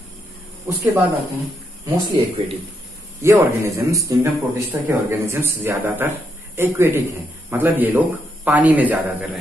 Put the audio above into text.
उसके बाद आते हैं मोस्टली एक्वेटिक। ये organisms, kingdom protista के ऑर्गेनिजम्स ज्यादातर एक्वेटिक हैं, मतलब ये लोग पानी में ज्यादातर।